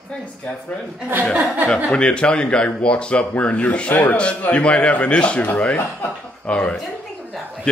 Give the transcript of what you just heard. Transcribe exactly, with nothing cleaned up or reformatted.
Thanks, Catherine. Yeah, yeah. When the Italian guy walks up wearing your shorts, like you might have an issue, right? All right. Didn't think of it that way.